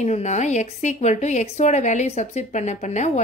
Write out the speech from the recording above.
வேணும்னா X equal to எக்ஸோட value substitute பண்ண பண்ண.